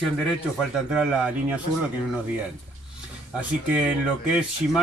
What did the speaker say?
Derecho, falta entrar la línea zurda que en unos días entra. Así que en lo que es Shimano.